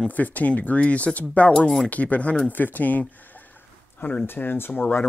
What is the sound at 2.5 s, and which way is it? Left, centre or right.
Speech, left.